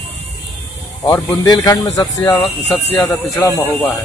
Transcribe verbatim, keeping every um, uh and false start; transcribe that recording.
और बुंदेलखंड में सबसे ज़्यादा सबसे ज़्यादा पिछड़ा महोबा है।